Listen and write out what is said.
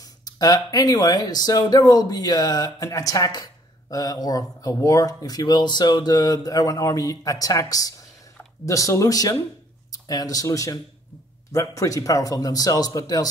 Anyway, so there will be an attack or a war, if you will. So the Erwan army attacks the Solution, and the Solution pretty powerful themselves, but